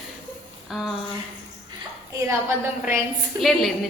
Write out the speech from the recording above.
ఇది అబద్ధం ఫ్రెండ్స్. లేదు లేదు.